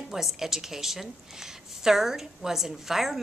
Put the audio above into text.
Was education. Third was environmental.